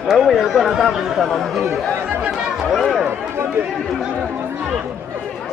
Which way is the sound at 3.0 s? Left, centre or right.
Right.